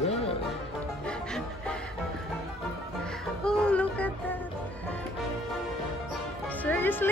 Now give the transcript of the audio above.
Oh, look at that. Seriously?